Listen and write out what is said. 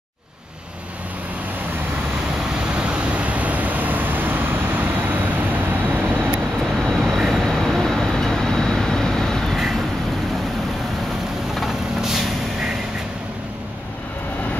(no speech)